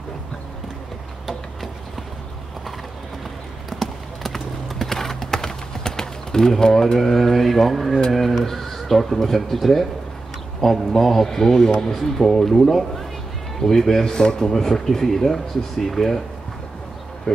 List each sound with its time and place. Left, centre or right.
3.8 s clip-clop: centre
7.0 s speech: centre; by 14.5 s left
14.5 s speech: centre